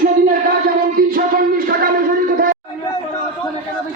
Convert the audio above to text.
দিনের কাজ এবং 340 টাকা মজুরি কোথায়?